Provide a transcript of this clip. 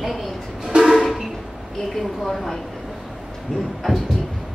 नहीं, एक इनको और माइक दे दो। अच्छा ठीक।